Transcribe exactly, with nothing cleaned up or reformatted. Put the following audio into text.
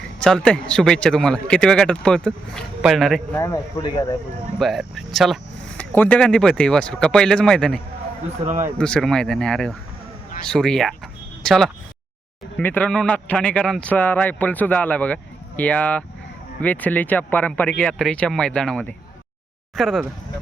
चालतंय, शुभेच्छा तुम्हाला. किती वेळ गटात पळतो, पळणार आहे? नाही माहित, पुढे गेलाय पुढे. बर बर. चला, कोणत्या गांधी पळते वासरू का पहिलंच मैदान आहे? दुसरं माहिती. दुसरं मैदान आहे. अरे वा. सूर्या. चला मित्रांनो, नागठाणेकरांचा रायफल सुद्धा आला बघा या वेचलेच्या पारंपरिक यात्रेच्या मैदानामध्ये. करा दादा.